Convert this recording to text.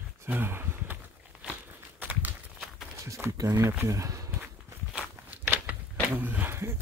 So let's just keep going up here.